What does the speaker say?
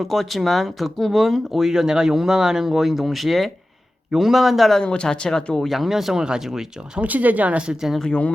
꿨지만 그 꿈은 오히려 내가 욕망하는 거인 동시에 욕망한다라는 것 자체가 또 양면성을 가지고 있죠. 성취되지 않았을 때는 그 욕망.